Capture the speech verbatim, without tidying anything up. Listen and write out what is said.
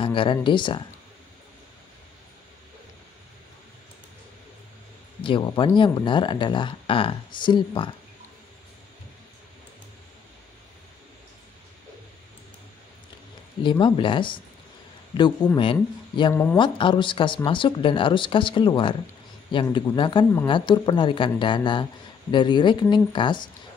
Anggaran desa. Jawaban yang benar adalah A. Silpa. lima belas. Dokumen yang memuat arus kas masuk dan arus kas keluar yang digunakan mengatur penarikan dana dari rekening kas.